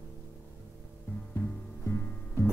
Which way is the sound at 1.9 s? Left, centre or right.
Left.